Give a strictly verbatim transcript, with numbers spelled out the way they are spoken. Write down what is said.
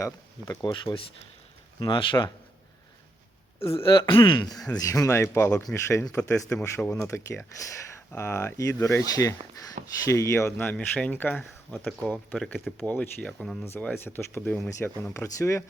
Також ось наша з з гівна і палок мішень, потестимо, що воно таке. А, і, до речі, ще є одна мішенька, отако перекати поле, чи як вона називається. Тож подивимось, як вона працює.